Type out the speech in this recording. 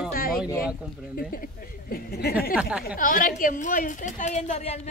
Moy no va a comprender. Ahora que Moy, usted está viendo realmente.